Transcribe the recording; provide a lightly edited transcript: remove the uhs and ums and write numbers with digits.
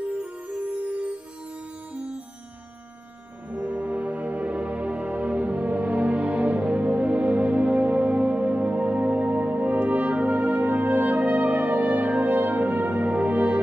(no speech)